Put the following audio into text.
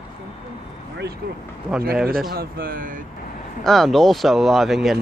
One there it is. And also arriving in